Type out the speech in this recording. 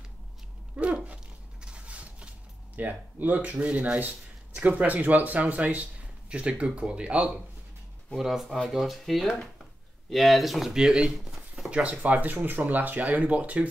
Yeah, looks really nice. It's a good pressing as well, it sounds nice. Just a good quality album. What have I got here? Yeah, this one's a beauty. Jurassic 5. This one's from last year. I only bought two.